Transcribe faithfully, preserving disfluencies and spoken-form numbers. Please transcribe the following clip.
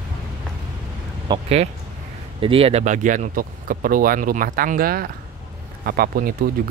Oke, jadi ada bagian untuk keperluan rumah tangga, apapun itu juga.